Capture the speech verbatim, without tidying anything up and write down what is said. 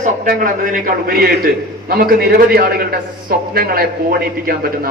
സ്വപ്നങ്ങൾ എന്നതിനേക്കാൾ ഉപരിയായിട്ട് നമുക്ക് നിരവധി ആളുകളുടെ സ്വപ്നങ്ങളെ പൂവണിയിപ്പിക്കാൻ പറ്റുന്ന.